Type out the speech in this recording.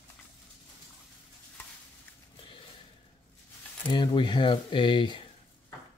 And we have a